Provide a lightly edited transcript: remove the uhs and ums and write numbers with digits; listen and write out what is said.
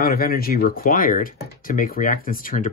Amount of energy required to make reactants turn to